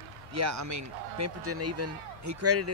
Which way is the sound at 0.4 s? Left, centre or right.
Right.